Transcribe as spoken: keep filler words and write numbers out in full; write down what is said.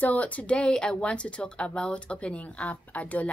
So today I want to talk about opening up a dollar.